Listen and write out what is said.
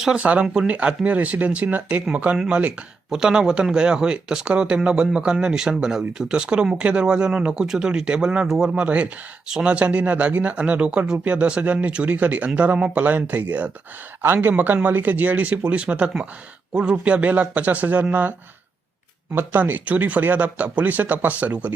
સારંગપુરની આત્મીય રેસિડેન્સીના એક મકાન માલિક પોતાના વતન ગયા હોય તસ્કરો તેમના બંધ મકાનને નિશાન બનાવ્યું હતું. તસ્કરો મુખ્ય દરવાજાનો નકુચો તોડી ટેબલના ડ્રોવરમાં રહેલ સોના ચાંદીના દાગીના અને રોકડ રૂપિયા 10,000ની ચોરી કરી અંધારામાં પલાયન થઈ ગયા હતા. આ અંગે મકાન માલિકે જીઆઈડીસી પોલીસ મથકમાં કુલ રૂપિયા 2,50,000ના મત્તાની ચોરી ફરિયાદ આપતા પોલીસે તપાસ શરૂ કરી.